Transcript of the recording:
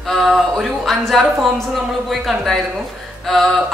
ഒരു 5-6 ഫേംസ് നമ്മൾ പോയി കണ്ടായിരുന്നു.